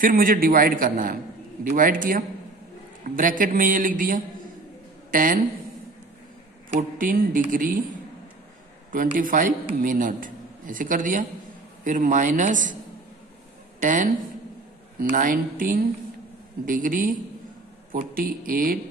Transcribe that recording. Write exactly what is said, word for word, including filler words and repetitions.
फिर मुझे डिवाइड करना है, डिवाइड किया, ब्रैकेट में ये लिख दिया tan fourteen degree twenty five minute, ऐसे कर दिया। फिर minus tan nineteen degree forty eight।